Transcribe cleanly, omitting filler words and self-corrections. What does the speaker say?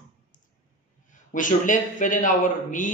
We should live within our means.